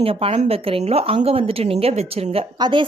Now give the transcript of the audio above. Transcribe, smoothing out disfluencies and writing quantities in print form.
நீங்கள் பணம் வைக்கிறீங்களோ அங்கே வந்துட்டு நீங்கள் வச்சிருங்க. அதே